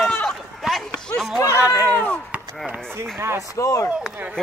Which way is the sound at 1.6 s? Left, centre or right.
Right.